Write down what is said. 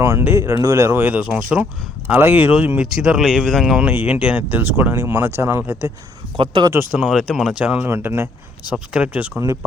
అండి, 2025 సంవత్సరం. అలాగే ఈరోజు మిర్చి ధరలు ఏ విధంగా ఉన్నాయి, ఏంటి అనేది తెలుసుకోవడానికి మన ఛానల్ అయితే కొత్తగా చూస్తున్న వారైతే మన ఛానల్ని వెంటనే సబ్స్క్రైబ్ చేసుకోండి.